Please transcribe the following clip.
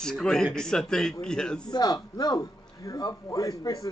Squigs, I think, yes. No, no. You're up one. He's fixing.